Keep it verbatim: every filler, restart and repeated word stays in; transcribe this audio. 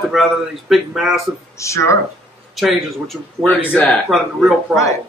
Rather than these big massive Sure. changes, which are where you get Exactly. run into real problems. Right.